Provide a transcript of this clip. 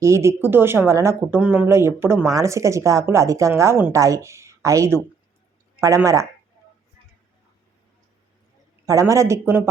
ఈ దిక్కు దోషం వలన కుటుంబంలో ఎప్పుడు మానసిక చికాకులు అధికంగా ఉంటాయి. 5. పడమర. పడమర దిక్కును.